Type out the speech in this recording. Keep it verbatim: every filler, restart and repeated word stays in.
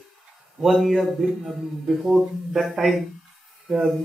One year before that time, um,